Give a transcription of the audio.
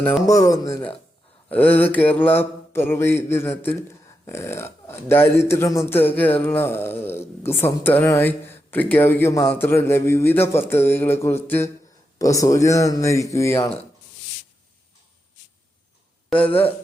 November 1-ന്, അതായത് കേരള പിറവി ദിനത്തിൽ ദാരിദ്ര്യമുക്ത കേരള സംസ്ഥാനമായി പ്രഖ്യാപിക്കുക മാത്രമല്ല, വിവിധ പദ്ധതികളെക്കുറിച്ച് ഇപ്പോൾ സൂചന തന്നിരിക്കുകയാണ്. അതായത്